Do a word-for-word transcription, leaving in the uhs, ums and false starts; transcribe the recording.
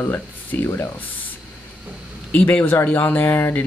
Let's see what else. eBay was already on there. Didn't